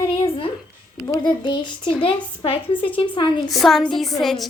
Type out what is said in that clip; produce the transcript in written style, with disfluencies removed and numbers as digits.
Yazın. Burada değiştirde Spike'ı mı seçeyim, Sandy'yi mi seçeyim, yoksa Sandy'yi seç.